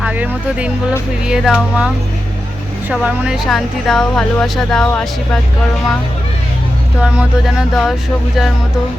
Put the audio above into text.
আগের মতো দিনগুলো ফিরিয়ে দাও মা, সবার মনে শান্তি দাও, ভালোবাসা দাও, আশীর্বাদ করো মা। তোমার মতো যেন দশ ভুজার মতো।